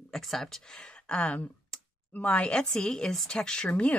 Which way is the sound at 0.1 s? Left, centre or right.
Centre.